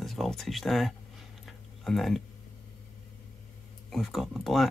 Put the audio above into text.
There's voltage there, and then we've got the black.